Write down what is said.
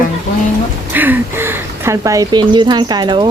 บ่แห้งเนาะ คันไปเป็นอยู่ทางไกลแล้วโอ